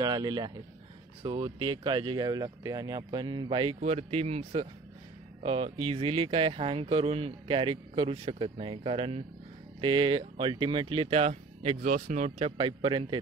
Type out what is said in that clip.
जळालेले आहेत. सो ती एक काळजी घ्यावी लागते. आणि आपण बाईकवरती इझिली काय हँग करून कॅरी करू शकत नाही, कारण ते अल्टिमेटली त्या एक्झॉस्ट नोटच्या पाईपपर्यंत.